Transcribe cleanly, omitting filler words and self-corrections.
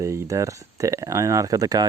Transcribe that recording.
Gider. En arkadaki.